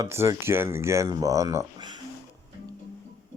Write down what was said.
Artık gel gel bana.